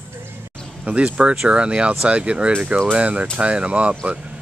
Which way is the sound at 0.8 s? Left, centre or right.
Right.